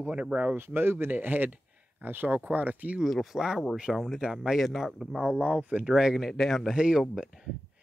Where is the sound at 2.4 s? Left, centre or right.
Right.